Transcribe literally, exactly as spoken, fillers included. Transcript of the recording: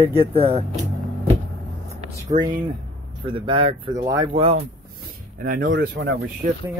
Did get the screen for the back for the live well, and I noticed when I was shifting